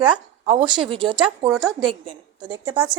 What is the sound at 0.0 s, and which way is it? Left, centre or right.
Speech, right.